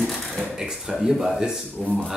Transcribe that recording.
extrahierbar ist, um